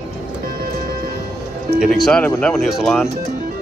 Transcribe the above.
Get excited when that one hits the line.